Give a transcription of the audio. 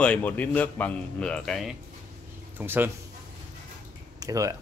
11 lít nước bằng nửa cái thùng sơn. Thế thôi ạ.